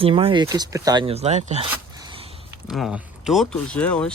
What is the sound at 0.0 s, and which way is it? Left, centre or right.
Speech, centre.